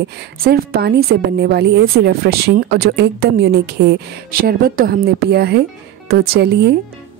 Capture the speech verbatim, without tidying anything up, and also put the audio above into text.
सिर्फ पानी से बनने वाली ऐसी रिफ्रेशिंग और जो एकदम यूनिक है। शरबत तो हमने पिया है, तो चलिए।